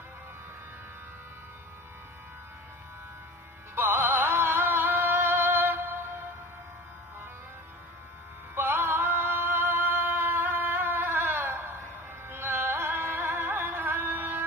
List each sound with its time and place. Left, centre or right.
3.7 s music: right
8.5 s music: right